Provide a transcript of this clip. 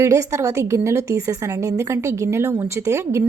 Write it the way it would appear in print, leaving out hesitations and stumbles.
3 days తర్వాత ఈ గిన్నెలో తీసేసానండి. ఎందుకంటే గిన్నెలో ఉంచితే గిన్నె